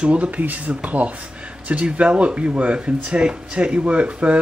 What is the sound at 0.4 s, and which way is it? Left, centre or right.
Speech, right.